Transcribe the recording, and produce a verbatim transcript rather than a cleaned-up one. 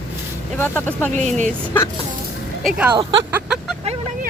Diba tapos maglinis? Ikaw. Ay, walang.